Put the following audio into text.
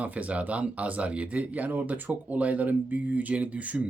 Feza'dan azar yedi. Yani orada çok olayların büyüyeceğini düşünmüyorum.